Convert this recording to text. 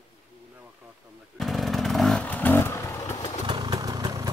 Hú, nem akartam neki.